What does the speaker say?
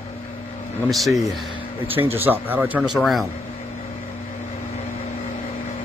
Let me see. They change this up. How do I turn this around?